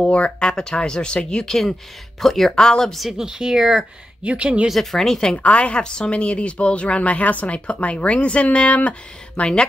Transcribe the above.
Appetizer. So you can put your olives in here. You can use it for anything. I have so many of these bowls around my house, and I put my rings in them, my